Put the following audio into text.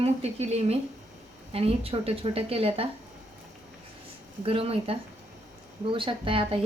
मोठी केली मी आणि ही छोटे छोट्या केल्या. आता गरम आहे, बघू शकताय आता.